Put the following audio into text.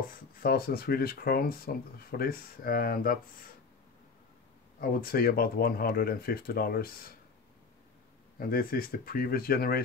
1,000 Swedish crowns for this, and that's, I would say, about $150. And this is the previous generation.